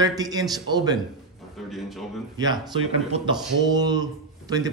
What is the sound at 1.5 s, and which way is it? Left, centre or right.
Speech, centre.